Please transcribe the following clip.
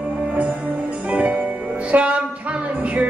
Sometimes you're